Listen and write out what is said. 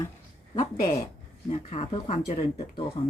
รับแดดนะคะ เพื่อความเจริญเติบโตของ